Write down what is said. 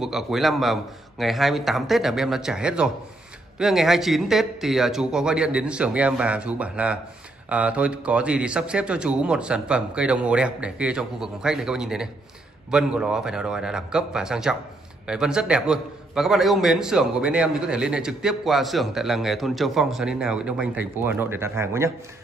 Vực ở cuối năm mà ngày 28 Tết là em đã trả hết rồi. Thế là ngày 29 Tết thì chú có gọi điện đến xưởng em và chú bảo là thôi có gì thì sắp xếp cho chú một sản phẩm cây đồng hồ đẹp để kê trong khu vực phòng khách này. Các bạn nhìn thấy này, vân của nó phải là đòi là đẳng cấp và sang trọng. Đấy, vân rất đẹp luôn. Và các bạn yêu mến xưởng của bên em thì có thể liên hệ trực tiếp qua xưởng tại làng nghề thôn Châu Phong, xã Liên Hào, huyện Đông Anh, thành phố Hà Nội để đặt hàng với nhé.